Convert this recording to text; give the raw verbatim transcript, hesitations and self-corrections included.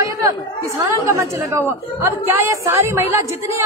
किसानों का मंच लगा हुआ। अब क्या ये सारी महिला जितनी।